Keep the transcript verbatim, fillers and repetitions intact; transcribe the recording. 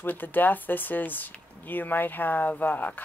With the Death, this is, you might have uh,